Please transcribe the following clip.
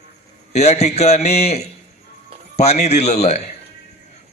या ठिकाणी पाणी दिलेलं आहे.